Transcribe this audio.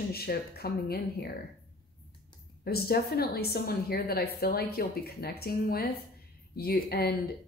Relationship coming in here. There's definitely someone here that I feel like you'll be connecting with. You and